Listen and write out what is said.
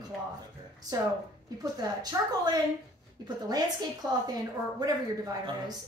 Cloth. Okay. So you put the charcoal in, you put the landscape cloth in, or whatever your divider is.